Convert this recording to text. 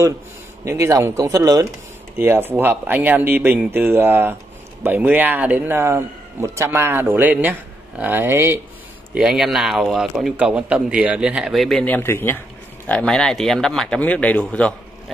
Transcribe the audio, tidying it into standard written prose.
Những cái dòng công suất lớn thì phù hợp anh em đi bình từ 70A đến 100A đổ lên nhé. Đấy, thì anh em nào có nhu cầu quan tâm thì liên hệ với bên em Thủy nhé. Đấy, máy này thì em đắp mạch đắp miếc đầy đủ rồi.